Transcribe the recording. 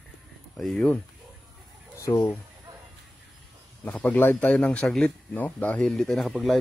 Ayun. So, nakapag-live tayo ng saglit, no? Dahil di tayo nakapag-live.